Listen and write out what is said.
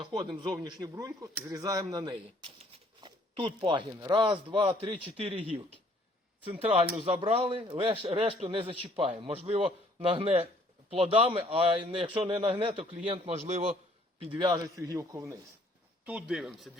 Знаходимо зовнішню бруньку, зрізаємо на неї. Тут пагін. Раз, два, три, чотири гілки. Центральну забрали, решту не зачіпаємо. Можливо, нагне плодами, а якщо не нагне, то клієнт, можливо, підв'яже цю гілку вниз. Тут дивимося.